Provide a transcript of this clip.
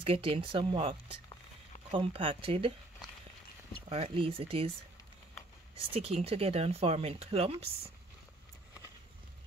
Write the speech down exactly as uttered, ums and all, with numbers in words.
Getting somewhat compacted, or at least it is sticking together and forming clumps.